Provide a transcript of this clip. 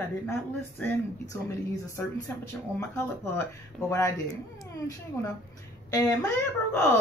I did not listen. He told me to use a certain temperature on my colored part, but what I did, she ain't gonna know. And my hair broke off.